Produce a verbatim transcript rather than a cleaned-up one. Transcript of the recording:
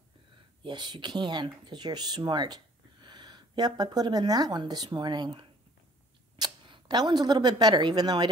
Yes, you can, 'cause you're smart. Yep, I put them in that one this morning. That one's a little bit better, even though I